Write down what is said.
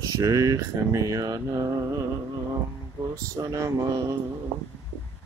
شیخ میانم قوسانما.